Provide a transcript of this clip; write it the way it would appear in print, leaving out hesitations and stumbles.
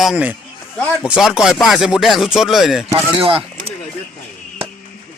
องนี่ บักซอสก้อยปลาใส่หมูแดงสดๆเลยนี่ คักอันนี้ว่ะ